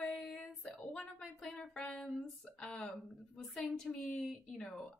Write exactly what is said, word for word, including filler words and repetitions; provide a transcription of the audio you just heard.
Anyways, one of my planner friends um, was saying to me, you know,